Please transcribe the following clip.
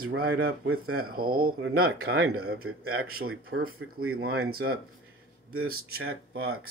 Right up with that hole, or not kind of, it actually perfectly lines up this checkbox.